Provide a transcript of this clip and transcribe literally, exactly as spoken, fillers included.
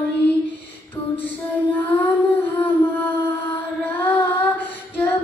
तुझसे नाम हमारा। जब।